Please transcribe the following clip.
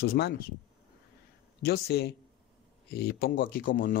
Sus manos. Yo sé, y pongo aquí como no.